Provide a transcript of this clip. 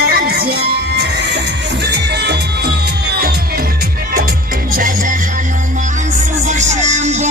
जय जय हनुमान सुबह शाम।